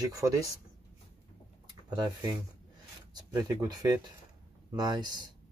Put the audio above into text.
For this, but I think it's pretty good fit, nice.